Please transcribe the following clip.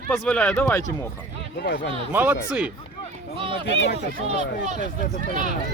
Позволяет. Давай, Тимоха. Давай, Ваня. Молодцы. Набігайте, що ви стоїте, ждете.